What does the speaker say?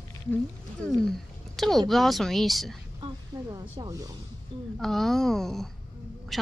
嗯，这个我不知道什么意思。哦，那个校友。哦。